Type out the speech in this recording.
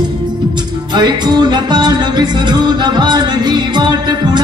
ऐकून तान विसरून भान ही वाट.